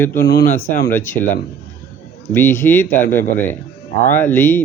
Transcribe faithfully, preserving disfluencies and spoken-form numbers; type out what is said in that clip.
যেহেতু নুন আছে আমরা ছিলাম, বিহি তার ব্যাপারে, আলি।